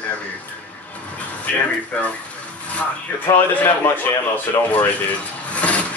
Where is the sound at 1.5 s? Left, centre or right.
Left.